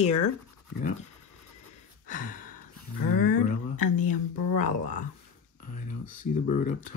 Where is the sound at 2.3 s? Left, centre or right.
Left.